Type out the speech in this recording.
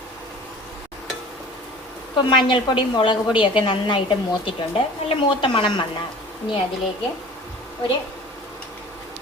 ഇപ്പം മഞ്ഞൾപ്പൊടിയും മുളക് പൊടിയൊക്കെ നന്നായിട്ട് മൂത്തിട്ടുണ്ട്. നല്ല മൂത്ത മണം വന്നാൽ ഇനി അതിലേക്ക് ഒരു